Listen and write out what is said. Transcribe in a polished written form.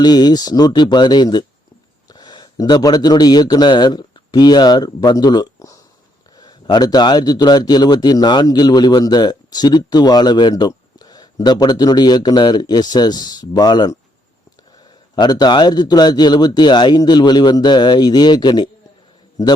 Police 115. இந்த படத்தினுடைய இயக்குனர் PR Pantulu. அடுத்து 1974இல் வெளிவந்த சிரித்து வாழ வேண்டும். இந்த படத்தினுடைய இயக்குனர் SS Balan. அடுத்து 1975இல் வெளிவந்த இதயக்கனி. இந்த